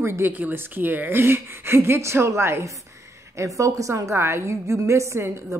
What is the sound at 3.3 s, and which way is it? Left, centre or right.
A woman's voice, right.